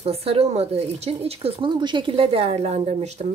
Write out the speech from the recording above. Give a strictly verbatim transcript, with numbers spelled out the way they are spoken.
Sarılmadığı için iç kısmını bu şekilde değerlendirmiştim.